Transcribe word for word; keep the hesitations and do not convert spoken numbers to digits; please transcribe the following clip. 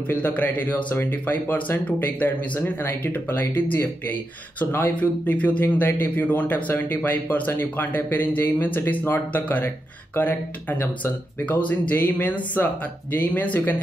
Fulfill the criteria of seventy-five percent to take the admission in N I T, triple I T, G F T I. So now if you if you think that if you don't have seventy-five percent you can't appear in J E E Mains, it is not the correct correct assumption, because in J E E Mains, uh, J E E Mains you can